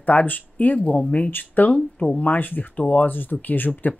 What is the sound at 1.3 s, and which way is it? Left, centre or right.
Speech, left.